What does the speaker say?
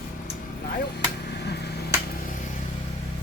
Layo.